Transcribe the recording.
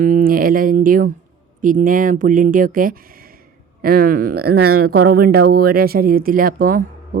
ഇലേന്റെയും പിന്നെ പുല്ലിന്റെയൊക്കെ കുറവുണ്ടാവും ഓരോ ശരീരത്തിൽ. അപ്പോൾ.